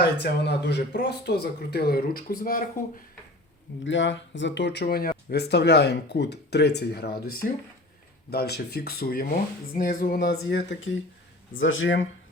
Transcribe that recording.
Вона дуже просто, закрутили ручку зверху для заточування. Виставляємо кут 30 градусів. Далі фіксуємо. Знизу у нас є такий зажим.